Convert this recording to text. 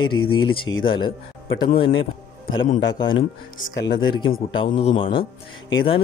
രീതിയിൽ ചെയ്താൽ പെട്ടെന്ന് തന്നെ ഫലമുണ്ടാക്കാനും സ്ഖലനദൈർഘ്യം കൂട്ടാവുന്നതുമാണ്. ഏതാനും